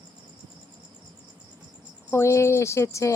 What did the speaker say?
হয়ে এসেছে।